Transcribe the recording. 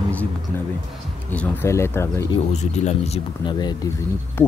Musique burkinabé. Ils ont fait leur travail et aujourd'hui la musique burkinabé est devenue.